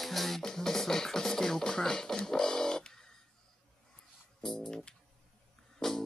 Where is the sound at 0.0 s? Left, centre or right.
Centre.